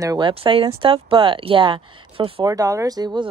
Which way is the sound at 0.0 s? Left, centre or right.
Centre.